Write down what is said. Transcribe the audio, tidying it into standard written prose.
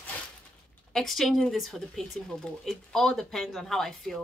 exchanging this for the Payton Hobboo. It all depends on how I feel.